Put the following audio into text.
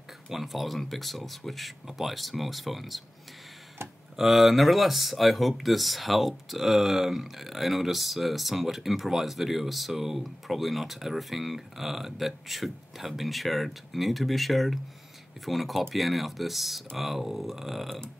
1000 pixels, which applies to most phones. Nevertheless, I hope this helped. I know this somewhat improvised video, so probably not everything that should have been shared need to be shared. If you want to copy any of this, I'll